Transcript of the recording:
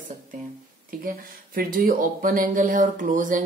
सकते हैं, ठीक है। फिर जो ये ओपन एंगल है और क्लोज एंगल।